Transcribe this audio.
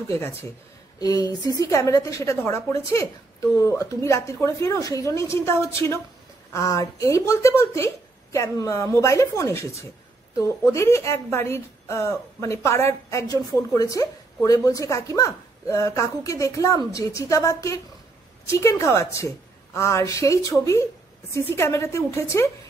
ঢুকে গেছে, এই সিসি ক্যামেরাতে সেটা ধরা পড়েছে, তো তুমি রাত্রির করে ফেরো, সেই জন্যই চিন্তা হচ্ছিল। আর এই বলতে বলতেই মোবাইলে ফোন এসেছে। তো ওদেরই এক বাড়ির মানে পাড়ার একজন ফোন করেছে, করে বলছে কাকিমা কাকুকে দেখলাম যে চিতাবাঘকে চিকেন খাওয়াচ্ছে, আর সেই ছবি সিসি ক্যামেরাতে উঠেছে।